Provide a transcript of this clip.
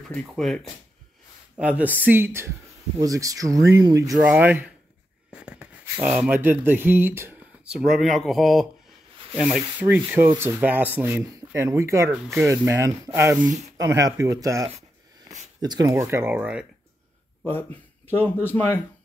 Pretty quick. The seat was extremely dry. I did the heat, some rubbing alcohol, and like 3 coats of Vaseline, and we got her good, man. I'm happy with that. It's gonna work out all right. But so there's my